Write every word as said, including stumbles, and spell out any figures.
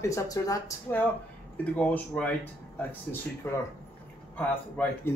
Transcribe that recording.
Happens after that? Well, it goes right, like in circular path right in.